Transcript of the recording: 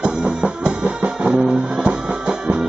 (no speech)